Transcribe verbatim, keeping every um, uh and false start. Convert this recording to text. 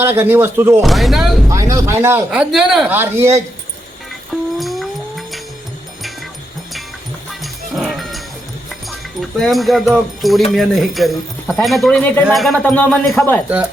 મારા ઘરની વસ્તુ જુઓ. Final? Final final. આજ છે ને? આ રીએ જ. તું તો એમ કહેતો ચોરી મેં નહીં કરી. અત્યારે મેં ચોરી નહીં કરી, મારા ઘરમાં તમને અમને નહીં ખબર. તો.